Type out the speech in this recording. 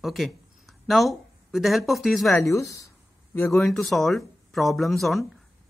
Okay, now with the help of these values, we are going to solve problems on